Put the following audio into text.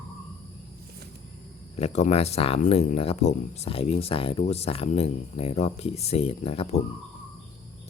แล้วก็มา 31 นะครับผม สายวิ่งสายรูด 31 ในรอบพิเศษนะครับผม